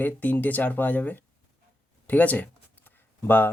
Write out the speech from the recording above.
তিনটে 4 পাওয়া যাবে, ঠিক আছে? বা।